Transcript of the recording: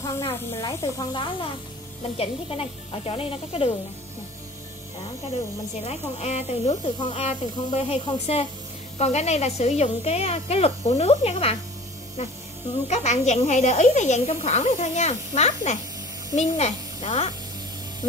Khoan nào thì mình lấy từ khoan đó là mình chỉnh thì cái này ở chỗ đây là có cái đường nè. Đó, cái đường mình sẽ lấy con A từ nước, từ con A, từ con B hay con C. Còn cái này là sử dụng cái lực của nước nha các bạn. Nè, các bạn dặn hãy để ý là dặn trong khoảng này thôi nha. Mát nè, min nè, đó.